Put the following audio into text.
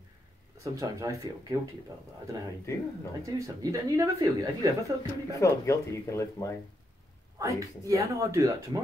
Sometimes I feel guilty about that. I don't know how you do. You? No. I do something. You don't. You never feel guilty. Have you ever felt guilty about You felt guilty, you can lift my that? Yeah, no, I'll do that tomorrow.